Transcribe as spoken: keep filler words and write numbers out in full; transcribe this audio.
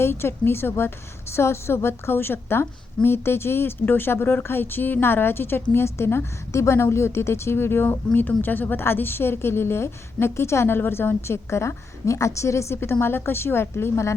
चटणीसोबत, सॉससोबत खाऊ शकता. मी ते जी डोशाबरोबर खायची नारळाची चटणी असते ना, ती बनवली होती. त्याची व्हिडिओ मी तुमच्यासोबत आधीच शेअर केलेली आहे, नक्की चॅनलवर जाऊन चेक करा. आणि आजची रेसिपी तुम्हाला कशी वाटली मला.